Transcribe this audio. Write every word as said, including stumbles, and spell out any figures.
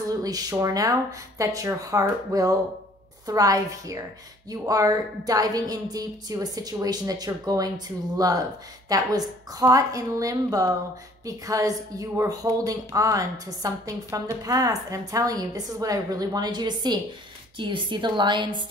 Absolutely sure now that your heart will thrive here. You are diving in deep to a situation that you're going to love, that was caught in limbo because you were holding on to something from the past. And I'm telling you, this is what I really wanted you to see. Do you see the lion